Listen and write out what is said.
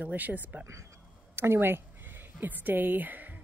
Delicious, but anyway, it's day